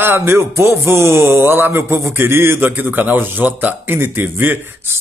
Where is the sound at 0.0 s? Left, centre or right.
Right.